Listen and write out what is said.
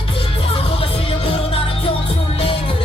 누가 실력으로 나를 컨트롤해.